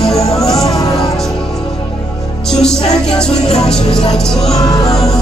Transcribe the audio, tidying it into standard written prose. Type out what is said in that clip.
2 seconds without you's like too.